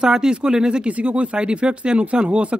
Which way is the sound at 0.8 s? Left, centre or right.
Right.